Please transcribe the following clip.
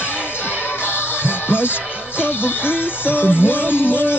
My come for free, so one more.